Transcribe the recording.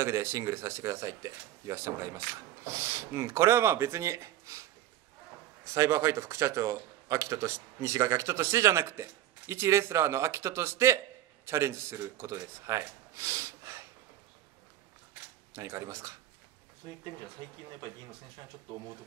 でシングルさせてくださいって言わせてもらいました。うん、これはまあ別にサイバーファイト副社長アキトとし、西垣アキトとしてじゃなくて、一レスラーのアキトとしてチャレンジすることです。はい。何かありますか？そういった意味では、最近のやっぱりディーノ選手はちょっと思うと。